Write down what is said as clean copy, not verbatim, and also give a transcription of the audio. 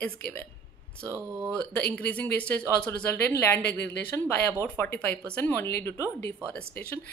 Is given. So the increasing wastage also resulted in land degradation by about 45%, mainly due to deforestation.